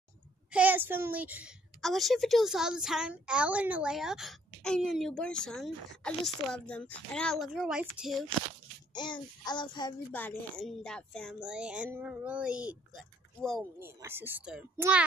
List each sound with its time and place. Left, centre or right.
0.5 s a woman's voice: centre
8.9 s child singing: centre
10.1 s a woman's voice: centre